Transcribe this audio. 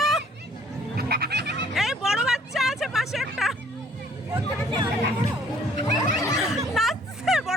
এই বড় বাচ্চা আছে পাশে একটা, নাচছে। বড়।